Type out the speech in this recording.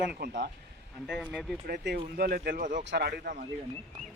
అనుకుంటా. అంటే మేబీ ఇప్పుడైతే ఉందో లేదో తెలియదు, ఒకసారి అడుగుదాం అది కానీ.